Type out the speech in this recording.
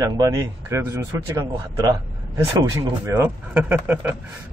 양반이 그래도 좀 솔직한 것 같더라 해서 오신 거고요.